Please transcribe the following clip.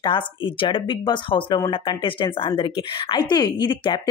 Task ఇచ్చాడు big boss హౌస్లో ఉన్న కంటెస్టెంట్స్ అందరికీ. అయితే ఇది క్యాప్టెన్.